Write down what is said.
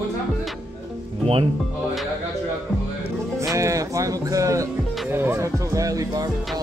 What time is it? 1. Oh yeah, I got you after Malaysia. Man, final cut. Yeah. Central Valley Barber.